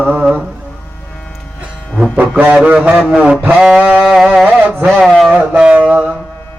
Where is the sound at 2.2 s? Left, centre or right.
Right.